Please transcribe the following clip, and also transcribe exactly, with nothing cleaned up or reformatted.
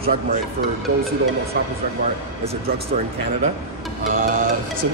Drug Mart. For those who don't know, Shoppers Drug Mart is a drugstore in Canada. Uh, so.